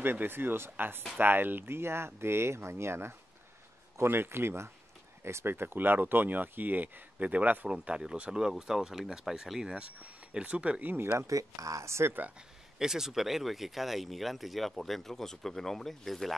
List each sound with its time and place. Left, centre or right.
0.0 s speech: right
7.7 s speech: centre
11.1 s speech: right
12.7 s speech: centre